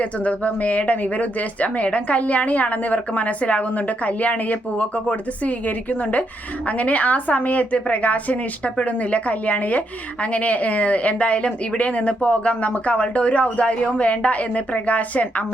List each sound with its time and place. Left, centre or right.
0.0 s a woman's voice: left